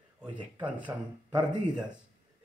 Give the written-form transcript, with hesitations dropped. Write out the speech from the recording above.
Hoy descansan perdidas.